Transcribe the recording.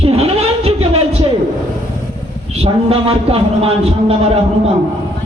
হনুমানজিকে বলছে, সান্ডা মার্কা হনুমান, সান্ডা মারা হনুমান।